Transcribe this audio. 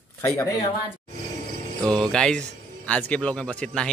खाइए आप। तो गाइज आज के ब्लॉग में बस इतना ही।